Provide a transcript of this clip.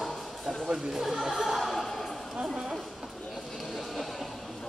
Está como el video.